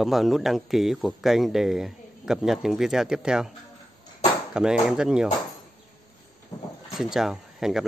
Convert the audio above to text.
Bấm vào nút đăng ký của kênh để cập nhật những video tiếp theo. Cảm ơn anh em rất nhiều. Xin chào, hẹn gặp lại.